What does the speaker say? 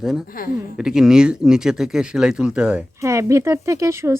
তাই না? এটা কি নিচে থেকে সেলাই তুলতে হয়? হ্যাঁ, ভিতর থেকে।